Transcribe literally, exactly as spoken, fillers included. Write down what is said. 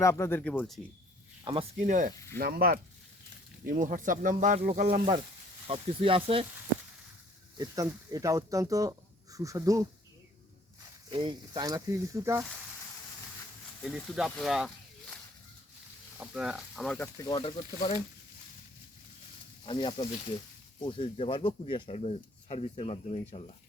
আপনাদেরকে বলছি, আমার স্ক্রিনে number, imo WhatsApp number, local number সব কিছুই আছে। এটা অত্যন্ত সুস্বাদু এই চায়না থ্রি লিচুটা। এই লিচুটা আপনারা আপনারা আমার কাছ থেকে অর্ডার করতে পারেন, আমি আপনাদেরকে পৌঁছে দিতে পারবো কুরিয়ার সার্ভিসের মাধ্যমে ইনশাল্লাহ।